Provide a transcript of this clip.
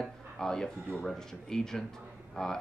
You have to do a registered agent.